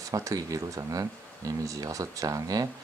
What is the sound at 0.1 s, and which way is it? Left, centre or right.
Speech, right.